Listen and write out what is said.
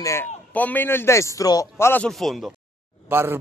Un po' meno il destro, palla sul fondo.